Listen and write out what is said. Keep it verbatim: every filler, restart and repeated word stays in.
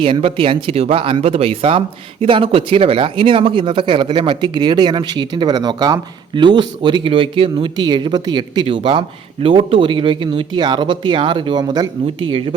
എൺപത്തി അഞ്ച് രൂപ അൻപത് പൈസ. ഇതാണ് കൊച്ചിയിലെ വില. ഇനി നമുക്ക് ഇന്നത്തെ കേരളത്തിലെ മറ്റ് ഗ്രേഡ് ഇനം ഷീറ്റിന്റെ വില നോക്കാം. ലൂസ് ഒരു കിലോയ്ക്ക് നൂറ്റി എഴുപത്തി എട്ട് രൂപ. ലോട്ട് ഒരു കിലോയ്ക്ക് നൂറ്റി അറുപത്തി ആറ് രൂപ മുതൽ നൂറ്റി എഴുപത്തി.